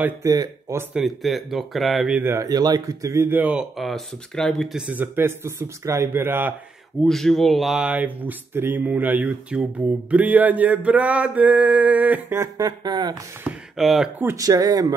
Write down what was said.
Ajte, ostanite do kraja videa i lajkujte video, subscribeujte se za 500 subscribera, uživo live u streamu na YouTubeu, brijanje brade! Kuća M.